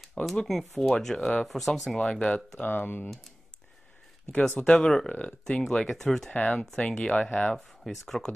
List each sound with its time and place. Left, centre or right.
0.0 s a sound: centre
0.4 s speech: centre
2.0 s speech: centre
2.6 s speech: left
4.6 s speech: centre
6.3 s speech: left
6.8 s speech: centre
7.5 s speech: centre